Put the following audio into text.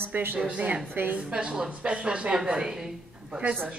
Special event fee. Special event fee. But special.